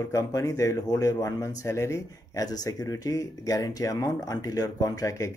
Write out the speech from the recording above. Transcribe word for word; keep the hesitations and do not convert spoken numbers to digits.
Company, they will hold your one month salary as a security guarantee amount until your contract.